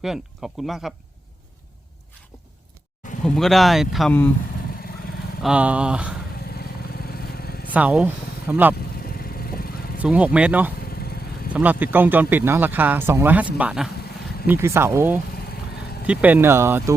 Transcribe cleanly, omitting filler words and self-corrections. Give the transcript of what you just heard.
เพื่อนขอบคุณมากครับ ผมก็ได้ทำ เสาสำหรับ สูง 6 เมตรเนาะ สำหรับติดกล้องวงจรปิดนะราคา 250 บาทนะ นี่คือเสา ที่เป็นตั